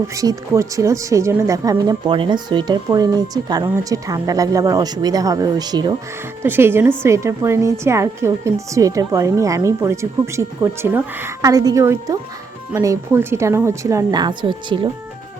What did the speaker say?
খুব শীত করছিল, সেই জন্য দেখো আমি না পরে না সোয়েটার পরে নিয়েছি, কারণ হচ্ছে ঠান্ডা লাগলে আবার অসুবিধা হবে ঐশীরও, তো সেই জন্য সোয়েটার পরে নিয়েছি। আর কেউ কিন্তু সোয়েটার পরেনি, আমি পরেছি, খুব শীত করছিল। আর এদিকে ওই তো মানে ফুল ছিটানো হচ্ছিলো আর নাচ হচ্ছিলো।